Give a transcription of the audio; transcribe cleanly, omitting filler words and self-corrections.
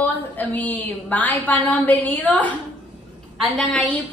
Mi mamá y pa no han venido. Andan ahí.